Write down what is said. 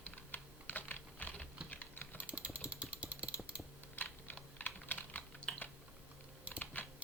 (no speech)